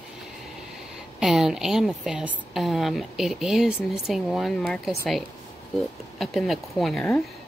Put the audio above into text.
And amethyst, it is missing one marcasite up in the corner.